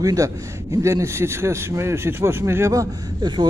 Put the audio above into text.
გვინდა იმდენი სითბოს მიღება, ეს.